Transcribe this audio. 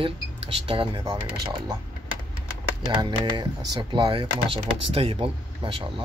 اشتغل نظامي ما شاء الله، يعني supply 12 فولت stable ما شاء الله.